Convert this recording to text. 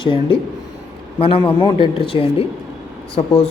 చేయండి. మనం amount enter చేయండి. సపోజ్.